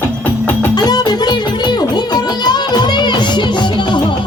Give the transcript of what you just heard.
અલ્યા બીબડી બીબડી હું કરો લ્યા બીબડી.